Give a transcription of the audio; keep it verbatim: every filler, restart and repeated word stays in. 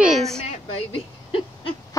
That baby.